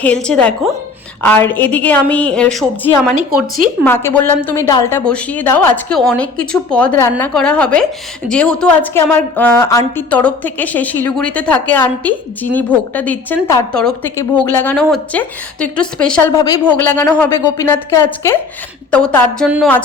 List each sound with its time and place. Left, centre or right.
0.0 s a woman's voice: centre